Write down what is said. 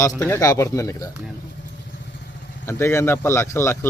వాస్తవంగా కాపాడుతుందండి ఇక్కడ. అంతేగాని తప్ప లక్షలు లక్షలు.